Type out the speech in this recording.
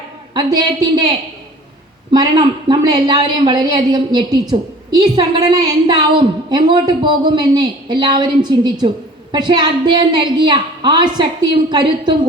അദ്ദേഹത്തിന്റെ മരണം നമ്മളെല്ലാവരെയും വളരെയധികം ഞെട്ടിച്ചു. ഈ സംഘടന എന്താവും, എങ്ങോട്ട് പോകുമെന്ന് എല്ലാവരും ചിന്തിച്ചു. പക്ഷേ അദ്ദേഹം നൽകിയ ആ ശക്തിയും കരുത്തും.